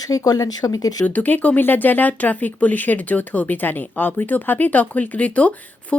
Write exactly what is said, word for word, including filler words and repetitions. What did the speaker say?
কল্যাণ সমিতির উদ্যোগে কুমিল্লা জেলা ট্রাফিক পুলিশের যৌথ অভিযানে অবৈধভাবে দখলকৃত।